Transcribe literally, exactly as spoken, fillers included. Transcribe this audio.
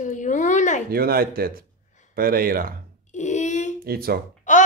United. United. Pereira. I... I co? O!